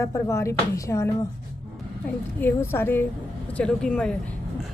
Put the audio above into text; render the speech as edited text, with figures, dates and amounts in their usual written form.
پریوار ہی پریشان وا۔ اسیں ایہو سارے چلو کہ میں۔